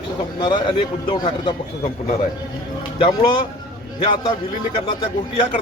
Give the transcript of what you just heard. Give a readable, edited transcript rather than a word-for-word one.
संपणार आहे आणि एक उद्धव ठाकरेचा पक्ष संपणार आहे. त्यामुळं हे आता विलिनीकरणाच्या गोष्टी या.